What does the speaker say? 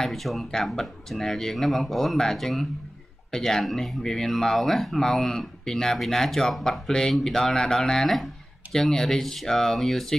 ប្រឈមការបិទ channel យើងណាបងប្អូនបាទអញ្ចឹងប្រយ័ត្ននេះវាមានម៉ោងណាម៉ោងពីណាពីណាជាប់បទភ្លេងពីដល់ណាដល់ណាណាអញ្ចឹង Rich Music។